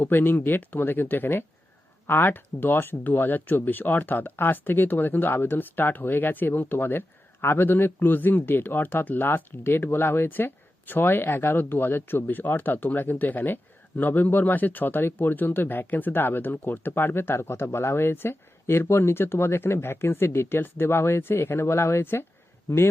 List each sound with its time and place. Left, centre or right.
0.0 s speech: left